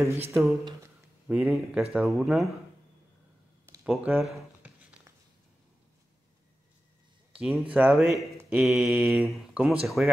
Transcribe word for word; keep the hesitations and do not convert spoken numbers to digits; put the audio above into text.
Visto. Miren, acá está una. Póker. ¿Quién sabe eh, cómo se juega?